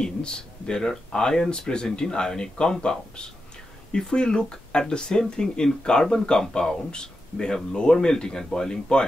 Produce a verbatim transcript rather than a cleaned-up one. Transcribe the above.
Means there are ions present in ionic compounds. If we look at the same thing in carbon compounds, they have lower melting and boiling points.